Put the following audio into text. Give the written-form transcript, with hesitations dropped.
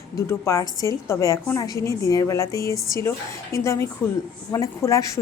দুটো পার্সেল, তবে এখন আসেনি, দিনের বেলাতেই এসেছিলো, কিন্তু আমি খোলার।